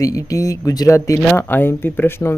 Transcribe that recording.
CET ગુજરાતીના IMP પ્રશ્નો.